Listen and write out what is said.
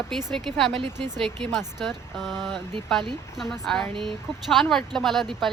Piece recce फॅमिलीतलीच reiki master Deepali. नमस्कार. आणि खूप छान वाटलं मला दीपाली.